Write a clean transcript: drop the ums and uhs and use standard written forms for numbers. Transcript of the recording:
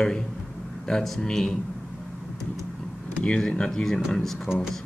That's me not using underscores.